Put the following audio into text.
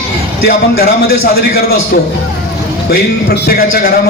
ती आपण घरामध्ये साजरी करत असतो. बहीण प्रत्येकाच्या घरामध्ये.